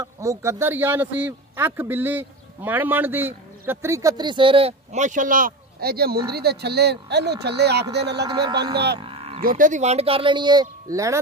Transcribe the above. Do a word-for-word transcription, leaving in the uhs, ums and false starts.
मुकद्दर या नसीब, अख बिल्ली, मण मण दी कतरी कतरी सिर माशाल्लाह। ए जे मुंदरी दे छल्ले, इहनूं छल्ले आखदे ने। अल्लाह दी मेहरबानी नाल जोटे दी वंड कर लेनी है लेना।